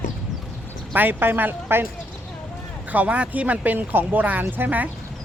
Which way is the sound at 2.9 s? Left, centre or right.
Right.